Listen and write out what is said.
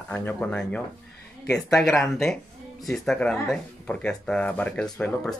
Año con año, que está grande, sí está grande, porque hasta abarca el suelo, pero